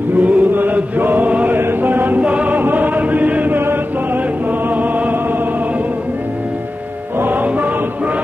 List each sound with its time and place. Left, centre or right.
0.2 s chant: right
1.6 s music: right
2.6 s choir: right
3.5 s music: right
7.2 s music: right